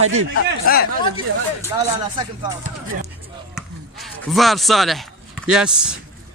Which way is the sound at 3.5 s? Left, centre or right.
Centre.